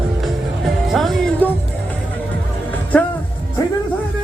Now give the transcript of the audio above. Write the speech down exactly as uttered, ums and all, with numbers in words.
장애인도 자, 제대로 서야 돼요.